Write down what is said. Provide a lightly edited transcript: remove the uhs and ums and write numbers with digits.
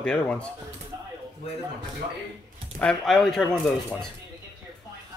The other ones. Have you not eaten? I only tried one of those ones.